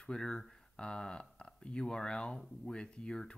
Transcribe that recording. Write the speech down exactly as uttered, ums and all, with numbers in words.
Twitter uh, U R L with your